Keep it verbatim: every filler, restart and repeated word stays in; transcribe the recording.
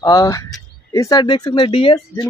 आ, इस साइड देख सकते हैं डी एस जिन।